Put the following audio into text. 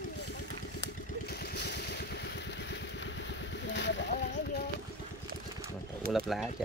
Rồi bỏ lá vô. Mình phủ lớp lá cho.